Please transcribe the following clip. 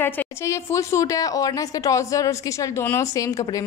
अच्छा, ये full suit है और ना इसका ट्राउज़र और इसकी शर्ट दोनों सेम कपड़े में।